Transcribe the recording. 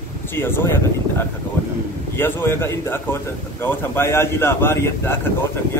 Ce ya zo ya ga inda aka ga watan. Ya zo ya ga inda aka ga watan, bayan ya ji labari yadda aka ga watan.